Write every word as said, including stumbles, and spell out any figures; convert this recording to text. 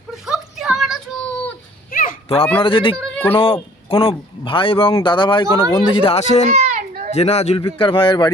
শক্তি হওয়ার ওষুধ। তো আপনারা যদি কোনো কোনো ভাই এবং দাদা ভাই, কোনো বন্ধু যদি আসেন যে না জুলফিকার ভাইয়ের বাড়ি।